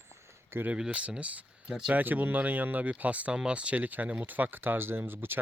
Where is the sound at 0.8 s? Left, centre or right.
Centre.